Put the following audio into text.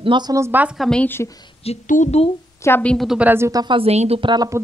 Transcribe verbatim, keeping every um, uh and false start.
Nós falamos basicamente de tudo que a Bimbo do Brasil está fazendo para ela poder.